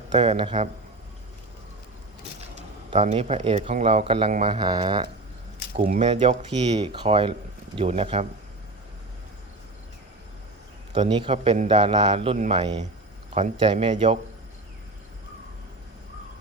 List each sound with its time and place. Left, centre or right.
0.1 s speech: right
2.6 s speech: right
5.7 s speech: right
10.9 s speech: centre